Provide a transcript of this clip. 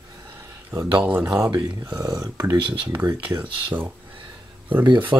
Dolan Hobby producing some great kits. So, going to be a fun